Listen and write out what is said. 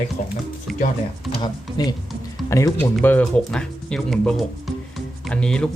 ของแบบสุดยอดเลยอะนะครับ นี่ อันนี้ลูกหมุนเบอร์ 6 นะ นี่ลูกหมุนเบอร์ 6 อันนี้ลูก